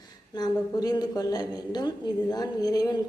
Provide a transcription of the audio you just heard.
நாம் புரிந்து கொள்ள வேண்டும். இதுதான் இறைவன்.